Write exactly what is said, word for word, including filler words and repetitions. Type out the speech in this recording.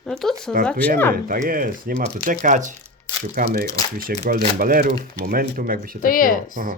No to co, zaczynamy. Startujemy, Tak jest, nie ma co czekać. Szukamy oczywiście Golden Ballerów, Momentum, jakby się To trafiło. jest. Aha.